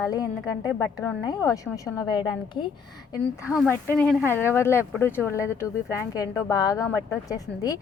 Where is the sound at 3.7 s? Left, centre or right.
Centre.